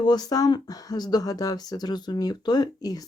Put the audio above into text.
Сам здогадався, зрозумів, то і.